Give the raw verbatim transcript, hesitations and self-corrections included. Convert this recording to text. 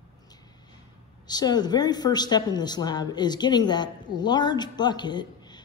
So the very first step in this lab is getting that large bucket.